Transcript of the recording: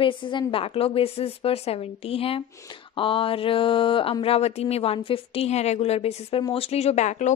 Basis and backlog basis पर 70 हैं और अमरावती में 150 हैं रेगुलर बेसिस पर। मोस्टली जो बैकलॉग।